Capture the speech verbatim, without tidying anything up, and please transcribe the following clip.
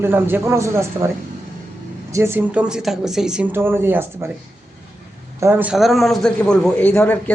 যে কোনো ওষুধ আসতে পারে, যে সিমটমসই থাকবে সেই সিমটম অনুযায়ী আসতে পারে। তবে আমি সাধারণ মানুষদেরকে বলবো, এই ধরনের কেস।